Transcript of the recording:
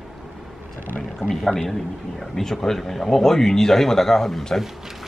就係咁樣樣。咁而家練一練呢篇嘢，練熟佢最緊要。我願意就希望大家唔使。